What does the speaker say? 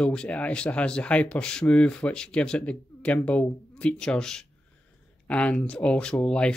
It actually has the HyperSmooth, which gives it the gimbal features and also live